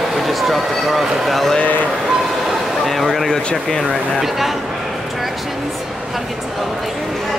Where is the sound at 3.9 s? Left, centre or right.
Centre.